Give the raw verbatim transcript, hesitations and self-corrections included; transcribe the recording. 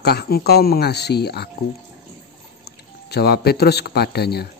Apakah engkau mengasihi aku? Jawab Petrus kepadanya,